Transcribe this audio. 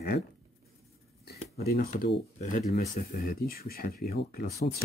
غادي ناخذ هاد المسافة هادي، نشوفو شحال فيها، وقيلا.